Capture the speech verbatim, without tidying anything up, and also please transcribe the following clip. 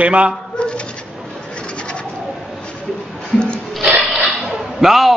吗？然后。